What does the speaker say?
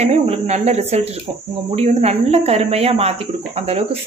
உங்களுக்கு நல்ல ரிசல்ட் இருக்கும். உங்கள் முடி வந்து நல்ல கருமையாக மாற்றி கொடுக்கும். அந்த அளவுக்கு.